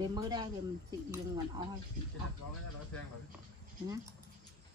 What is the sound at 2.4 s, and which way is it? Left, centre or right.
Speech, left.